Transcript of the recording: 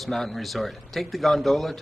Mountain Resort. Take the gondola to